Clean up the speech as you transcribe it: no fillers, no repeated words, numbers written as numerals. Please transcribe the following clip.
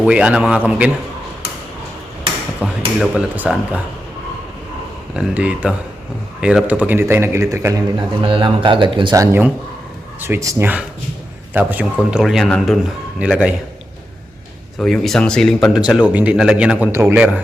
Uwi na mga kamukil. Ako, ilaw pala to, saan ka? Nandito. Hirap to pag hindi tayo nag-electrical, hindi natin malalaman kaagad kung saan yung switch niya. Tapos yung control niya nandun nilagay. So yung isang ceiling pan dun sa loob, hindi nalagyan ng controller.